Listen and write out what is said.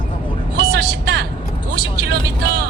호설 식당 50km.